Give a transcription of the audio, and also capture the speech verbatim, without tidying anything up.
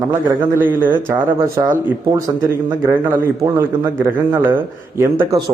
നമ്മളെ ഗ്രഹനിലയിൽ ചാരവശാൽ ഇപ്പോൾ സഞ്ചരിക്കുന്ന ഗ്രഹങ്ങൾ അല്ലെങ്കിൽ ഇപ്പോൾ നിൽക്കുന്ന ഗ്രഹങ്ങൾ എന്തൊക്കെ.